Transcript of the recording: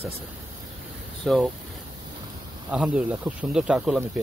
আছে। সো আলহামদুলিল্লাহ খুব সুন্দর চারকোল আমি পেয়ে।